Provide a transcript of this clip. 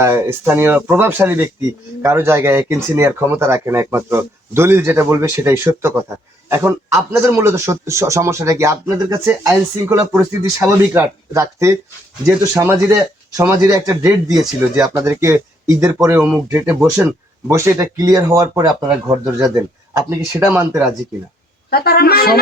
স্থানীয় প্রভাবশালী ব্যক্তি কারো জায়গায় 1 ইঞ্চি নেওয়ার ক্ষমতা রাখে না, একমাত্র দলিল যেটা বলবে সেটাই সত্য কথা। এখন আপনাদের মূলত সমস্যাটা কি? আপনাদের কাছে আইন শৃঙ্খলা পরিস্থিতি স্বাভাবিক রাখতে যেহেতু সমাজের একটা ডেট দিয়েছিল যে আপনাদেরকে ঈদের পরে অমুক ডেটে বসেন, বসে এটা ক্লিয়ার হওয়ার পরে আপনারা ঘর দরজা দেন, আপনি কি সেটা মানতে রাজি কিনা?